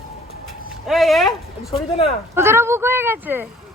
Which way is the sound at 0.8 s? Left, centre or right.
Centre.